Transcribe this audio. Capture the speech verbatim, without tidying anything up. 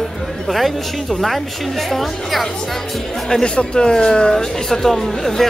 Breimachines of naaimachines staan. Ja, dat zijn machines. En is dat, uh, is dat dan een werk?